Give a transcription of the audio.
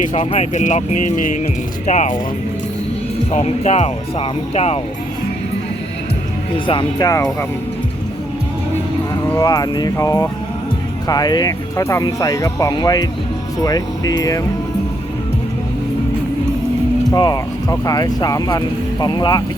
ที่เขาให้เป็นล็อกนี้มีหนึ่งเจ้าครับ สองเจ้าสามเจ้า มีสามเจ้าครับ เพราะว่าอันนี้เขา ขายเขาทำใส่กระป๋องไว้สวยดีครับ ก็เขาขายสามอันป๋องละ